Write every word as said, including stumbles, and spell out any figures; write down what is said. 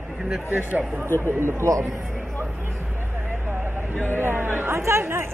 You can lift this up and dip it in the bottom. Yeah, I don't know.